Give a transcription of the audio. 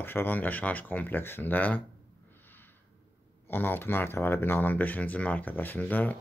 Abşeron yaşayış kompleksində 16 mərtəbəli binanın 5-ci mərtəbəsində.